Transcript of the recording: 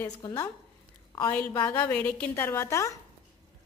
వేసుకుందాం. ఆయిల్ బాగా వేడెక్కిన తర్వాత.